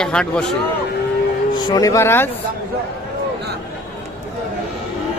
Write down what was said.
হাট বসে শনিবার আজ।